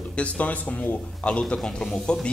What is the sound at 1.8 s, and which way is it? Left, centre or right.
Speech, left.